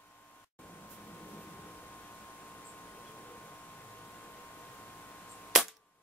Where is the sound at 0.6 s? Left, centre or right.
Left.